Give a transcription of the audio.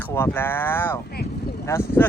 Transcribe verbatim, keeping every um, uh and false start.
ขวบแล้ว แล้วเสื้อ